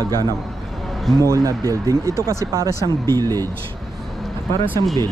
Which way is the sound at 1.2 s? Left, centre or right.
Right.